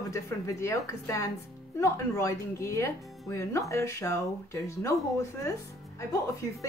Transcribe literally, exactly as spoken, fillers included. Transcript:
A different video because Dan's not in riding gear, we are not at a show, there's no horses. I bought a few things.